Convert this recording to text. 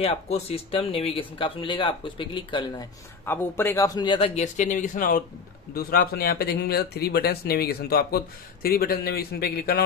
आपको system navigation का option मिलेगा, आपको इस पर क्लिक कर लेना है। अब ऊपर एक ऑप्शन मिल जाता है गेस्चर नेविगेशन और दूसरा ऑप्शन यहाँ पे देखने को मिलता है 3 बटन नेविगेशन। तो आपको 3 बटन नेविगेशन पे क्लिक करना।